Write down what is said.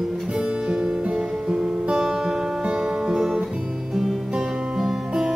(no speech)